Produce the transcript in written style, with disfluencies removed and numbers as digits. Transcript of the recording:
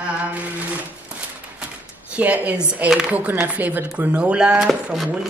Here is a coconut flavored granola from Woolies.